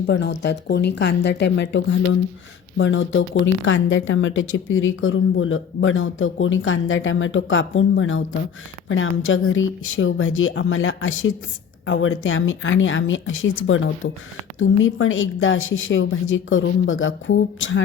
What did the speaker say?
बनवतात. कोणी कांदा टमॅटो घालून बनवतं, कोणी कांदा टमॅटोची प्युरी करून बनवतं, कोणी कांदा टमॅटो कापून बनवतं. पण आमच्या घरी शेवभाजी आम्हाला अशीच आवडते, आम्ही अशीच बनवतो. तुम्ही पण एकदा अशी शेवभाजी करून बघा, खूप छान.